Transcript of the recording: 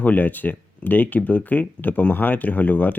Регуляція. Деякі білки допомагають регулювати.